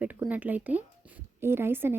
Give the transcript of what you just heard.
పెట్టుకున్నట్లయితే ఈ రైస్ అనేది.